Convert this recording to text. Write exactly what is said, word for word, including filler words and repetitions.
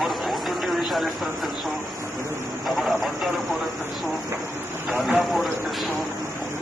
తమరు four twenty వేషాలు ఇస్తారని తెలుసు, తమరు అబద్ధాల కోరని తెలుసు, దగా కోరని తెలుసు.